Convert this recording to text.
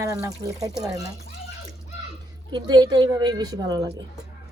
রান্না করলে খাইতে পারে না, কিন্তু এটা এইভাবেই বেশি ভালো লাগে।